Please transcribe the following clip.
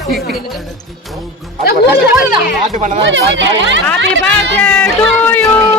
Happy birthday to you.